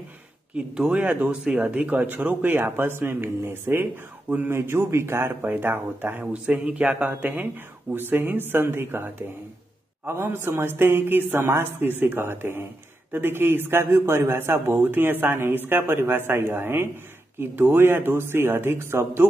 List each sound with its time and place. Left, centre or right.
0.6 s speech: centre
0.9 s speech: right
1.4 s speech: centre; by 4.5 s right
4.5 s a man's voice: right
5.5 s a man's voice: right